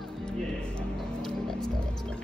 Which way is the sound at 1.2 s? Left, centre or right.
Centre.